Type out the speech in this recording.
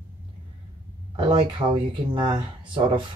I like how you can sort of